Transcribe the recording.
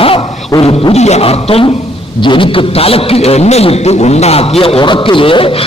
ഒരു പുതിയ അർത്ഥം എനിക്ക് തലക്ക് എണ്ണയിട്ട് ഉണ്ടാക്കിയ ഉറക്കില്.